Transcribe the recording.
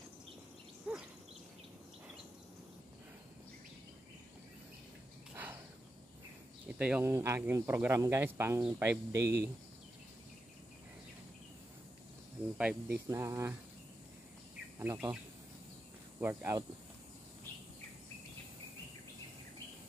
Ito yung aking program guys, pang 5 day. Pang 5 days na ano ko, workout.